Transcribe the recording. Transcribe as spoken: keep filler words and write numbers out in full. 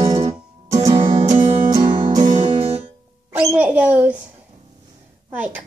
And when it goes like